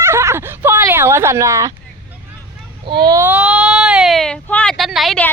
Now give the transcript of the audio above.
พอแล้วว่าซั่นว่า โอ้ย พอจั่งใด แดด